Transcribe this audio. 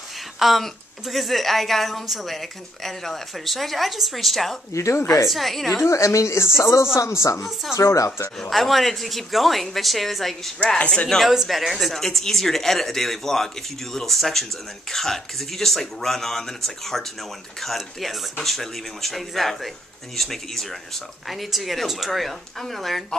Because I got home so late, I couldn't edit all that footage. So I just reached out. You're doing great. I was trying, you know, You're doing. I mean, it's a little something, something. Little something. Throw it out there. I wanted to keep going, but Shay was like, you should wrap. and he I said no. knows better. So. It's easier to edit a daily vlog if you do little sections and then cut. Because if you just like run on, then it's like hard to know when to cut and to edit. Like, what should I leave in? What should I leave out? And you just make it easier on yourself. I need to get a You'll learn. tutorial. I'm going to learn.